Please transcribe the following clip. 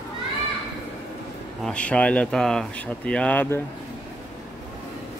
A Shayla tá chateada.